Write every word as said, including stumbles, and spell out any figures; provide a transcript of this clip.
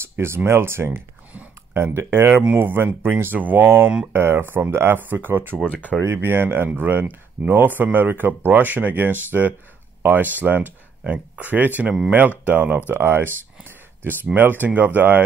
Is melting, and the air movement brings the warm air from the Africa toward the Caribbean and then North America, brushing against the Iceland and creating a meltdown of the ice. This melting of the ice.